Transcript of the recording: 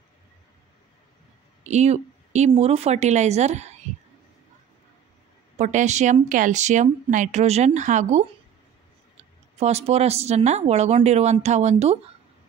ಈ ಮೂರು fertiliser potassium, calcium, nitrogen ಹಾಗೂ ಫಾಸ್ಫೋರಸನ್ನು ಒಳಗೊಂಡಿರುವಂಥ ಒಂದು.